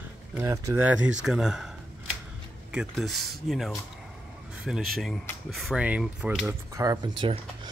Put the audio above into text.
And after that, he's gonna get this, you know, finishing the frame for the carpenter.